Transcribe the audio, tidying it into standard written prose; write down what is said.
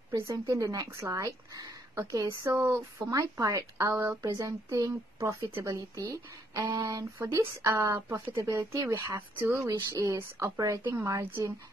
Presenting the next slide. Okay, so for my part, I will presenting profitability, and for this profitability, we have two, which is operating margin.